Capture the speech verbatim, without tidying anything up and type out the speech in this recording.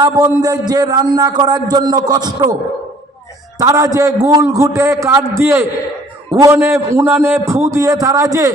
বোনদের যে রান্না করার জন্য কষ্ট, তারা যে গুল ঘুটে কাঠ দিয়ে উনে উনানে ফু দিয়ে তারা যে।